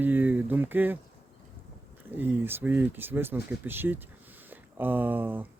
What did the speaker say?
Думки і свої якісь висновки пишіть. А